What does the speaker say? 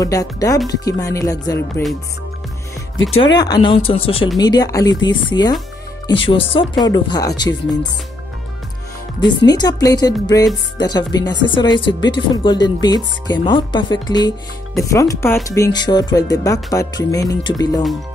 Product dubbed Kimani Luxury Braids. Victoria announced on social media early this year, and she was so proud of her achievements. These Nita plaited braids that have been accessorized with beautiful golden beads came out perfectly, the front part being short while the back part remaining to be long.